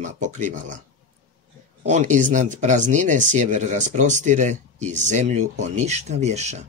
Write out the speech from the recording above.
Pokrivala. On iznad praznine sjever rasprostire i zemlju o ništa vješa.